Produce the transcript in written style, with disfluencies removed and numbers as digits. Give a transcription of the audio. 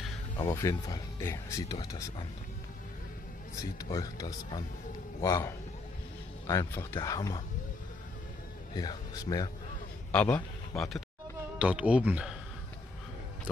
Aber auf jeden Fall, ey, seht euch das an. Seht euch das an. Wow. Einfach der Hammer. Hier, das Meer. Aber, wartet, dort oben.